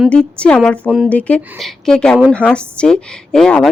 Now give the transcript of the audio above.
দিচ্ছে, আমার ফোন দেখে কে কেমন হাসছে, এ আবার।